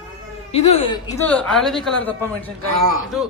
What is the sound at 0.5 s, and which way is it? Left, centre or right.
Speech, centre.